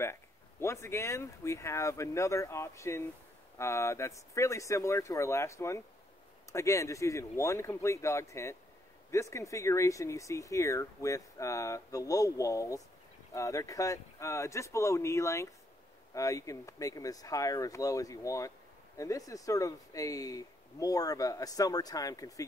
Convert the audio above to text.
Back. Once again, we have another option that's fairly similar to our last one. Again, just using one complete dog tent. This configuration you see here with the low walls, they're cut just below knee length. You can make them as high or as low as you want. And this is sort of a more of a summertime configuration.